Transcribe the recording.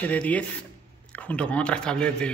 HD10 junto con otras tablets de